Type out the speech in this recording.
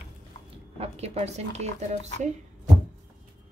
आपके पर्सन की तरफ से।